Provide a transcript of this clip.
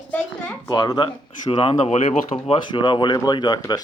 Bekle. Bu arada Şura'nın da voleybol topu var. Şura voleybola gidiyor arkadaşlar.